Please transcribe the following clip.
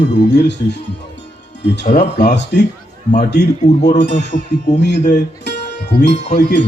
রোগের সৃষ্টি হয়। এছাড়া প্লাস্টিক মাটির উর্বরতা শক্তি কমিয়ে দেয়, ভূমিক্ষয়কে।